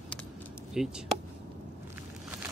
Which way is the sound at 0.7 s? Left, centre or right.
Centre.